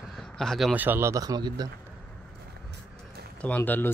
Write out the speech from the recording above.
حاجة ما شاء الله ضخمة جدا. طبعا ده اللوز.